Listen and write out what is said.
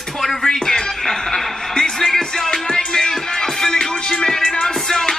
Puerto Rican. These niggas don't like me. I'm feeling Gucci Mane and I'm so.